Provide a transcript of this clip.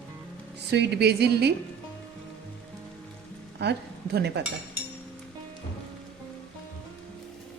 Sweet basil leaf আর ধনেপাতা।